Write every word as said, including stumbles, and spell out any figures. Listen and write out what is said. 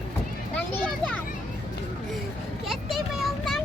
Ben de Kestirme yolundan.